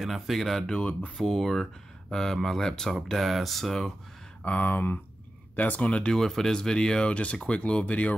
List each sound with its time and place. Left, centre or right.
0.0 s speech: centre
4.5 s speech: left
5.6 s speech: left
6.1 s speech: centre; by 8.1 s left